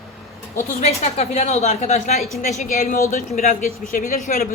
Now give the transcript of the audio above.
35 dakika falan oldu arkadaşlar. İçinde çünkü elma olduğu için biraz geç pişebilir. Şöyle.